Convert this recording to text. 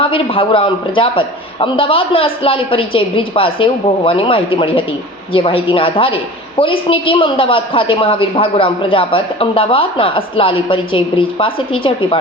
મહાવીર ભાગુરામ પ્રજાપત અમદાવાદના અસલાલી પરિચય બ્રિજ પાસે ઊભો હોવાની માહિતી મળી હતી. જે માહિતીના આધારે પોલીસની ટીમ અમદાવાદ ખાતે મહાવીર ભાગુરામ પ્રજાપત અમદાવાદના અસલાલી પરિચય બ્રિજ પાસેથી ઝડપી પાડ્યો.